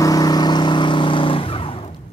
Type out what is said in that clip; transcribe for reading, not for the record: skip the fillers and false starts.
(no speech)